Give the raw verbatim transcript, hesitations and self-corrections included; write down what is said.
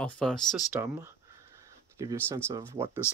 Alpha system, to give you a sense of what this